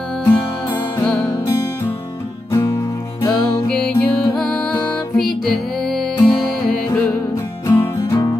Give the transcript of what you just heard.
Orgueilleux, infidèle.